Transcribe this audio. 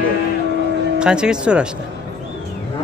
Qanchagacha so'rashdi?